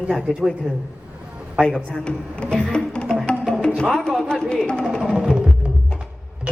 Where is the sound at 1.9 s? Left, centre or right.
Centre.